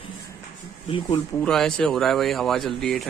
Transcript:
बिल्कुल पूरा ऐसे हो रहा है भाई, हवा चल रही है।